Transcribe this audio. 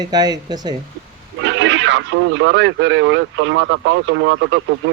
काय कसं आहे? कापूस बरं आहे सर यावेळेस, पण मग आता पावसामुळे आता तर खूप.